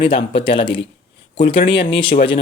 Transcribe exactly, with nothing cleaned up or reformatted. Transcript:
दाम्पत्याला दिली. कुलकर्णी यांनी शिवाजीनगर.